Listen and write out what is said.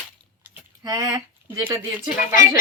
হ্যাঁ, যেটা দিয়েছিলাম।